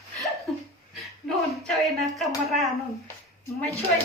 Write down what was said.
นู่นเจ้าเอนะคามารานู่นไม่ช่วย